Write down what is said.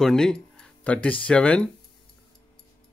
37.